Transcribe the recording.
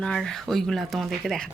আর ওইগুলা তোমাদেরকে দেখা।